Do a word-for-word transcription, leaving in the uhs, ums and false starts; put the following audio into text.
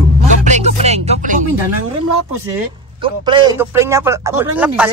Kopling, kopling, kopling. Kok pindah nang rem lapo sih? Kopling, koplingnya Kopling lepas.